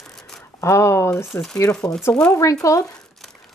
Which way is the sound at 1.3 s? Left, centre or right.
Left.